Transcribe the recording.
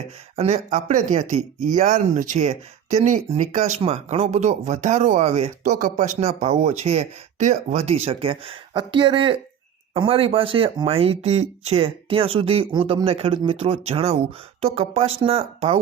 અને આપણે ત્યાંથી યાર્ન છે તેની નિકાસમાં ઘણો બધો વધારો આવે તો કપાસના ભાવો છે તે વધી શકે. અત્યારે અમારી પાસે માહિતી છે ત્યાં સુધી હું તમને ખેડૂત મિત્રો જણાવું તો કપાસના ભાવ.